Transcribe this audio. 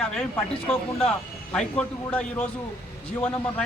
అవేం పట్టించుకోకుండా హైకోర్టు కూడా ఈరోజు జీవో నెంబర్